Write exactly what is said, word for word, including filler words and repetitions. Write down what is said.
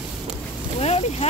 We already have.